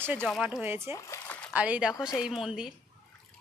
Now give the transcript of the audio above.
সে জমাট হয়েছে। আর এই দেখো সেই মন্দির।